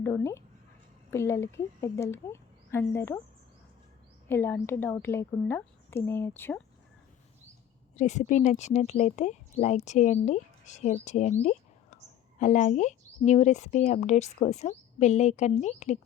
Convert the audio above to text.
లడ్డూని పిల్లలకి, పెద్దలకి అందరూ ఎలాంటి డౌట్ లేకుండా తినేయచ్చు. రెసిపీ నచ్చినట్లయితే లైక్ చేయండి, షేర్ చేయండి. అలాగే new recipe updates కోసం బెల్ ఐకాన్ని క్లిక్.